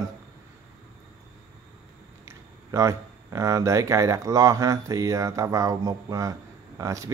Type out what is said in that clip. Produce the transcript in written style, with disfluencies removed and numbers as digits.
Rồi để cài đặt loa ha, thì ta vào một.